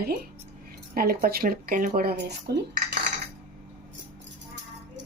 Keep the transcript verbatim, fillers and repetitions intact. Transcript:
అలాగే నాలుగు పచ్చిమిరపకాయలు కూడా వేసుకుని.